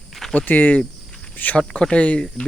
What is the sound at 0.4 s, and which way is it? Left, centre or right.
Speech, left.